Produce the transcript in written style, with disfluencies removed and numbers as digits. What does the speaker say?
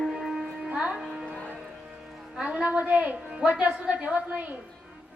हा, अंगणामध्ये वट्या सुद्धा ठेवत नाही.